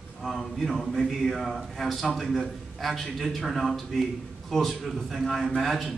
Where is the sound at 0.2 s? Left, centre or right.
Centre.